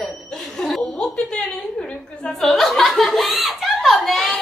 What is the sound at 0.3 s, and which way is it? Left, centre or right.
Laughter, centre.